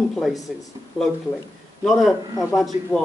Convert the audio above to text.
Places locally, not a magic wand.